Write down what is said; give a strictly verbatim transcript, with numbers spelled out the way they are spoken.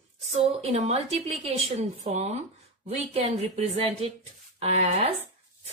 So in a multiplication form, we can represent it as